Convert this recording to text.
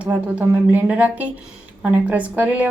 અથવા તો તમે બ્લેન્ડર રાખી અને ક્રશ કરી લેવા.